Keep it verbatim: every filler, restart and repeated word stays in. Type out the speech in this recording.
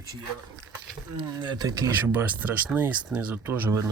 Не такий, щоб аж страшний, знизу теж видно.